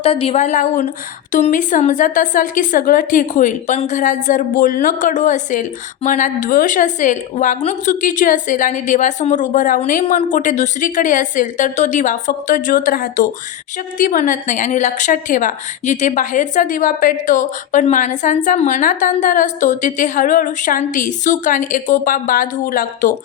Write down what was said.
दिवा लावून तुम्ही समजत असाल की सगळं ठीक होईल, पण घरात जर बोलणं कडू असेल, मनात द्वेष असेल, वागणूक चुकीची असेल आणि देवासमोर उभं राहूनही मन कुठे दुसरीकडे असेल, तर तो दिवा फक्त ज्योत राहतो, शक्ती बनत नाही. आणि लक्षात ठेवा, जिथे बाहेरचा दिवा पेटतो पण माणसांचा मनात अंधार असतो, तिथे हळूहळू शांती, सुख आणि एकोपा बाद होऊ लागतो.